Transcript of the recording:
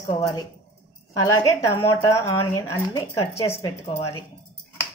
అలాగే tomato, onion అన్నీ cut చేసి పెట్టుకోవాలి.